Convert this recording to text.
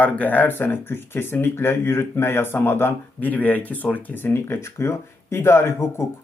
Yargı her sene kesinlikle yürütme yasamadan bir veya iki soru kesinlikle çıkıyor. İdari hukuk.